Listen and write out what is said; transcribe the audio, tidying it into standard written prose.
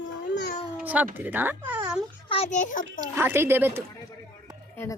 সব দেবে, দাঁড়া। হাতেই দেবে তো।